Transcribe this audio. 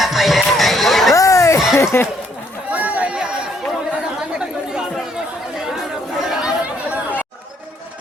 ஏய்.